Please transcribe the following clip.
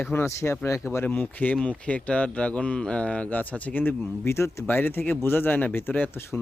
এখন আছি আপনার একেবারে মুখে মুখে একটা ড্রাগন গাছ আছে, কিন্তু ভিতর বাইরে থেকে বোঝা যায় না ভেতরে এত সুন্দর।